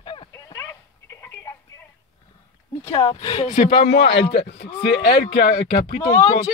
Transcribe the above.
Mika, putain, C'est pas moi, c'est elle qui a pris ton compte.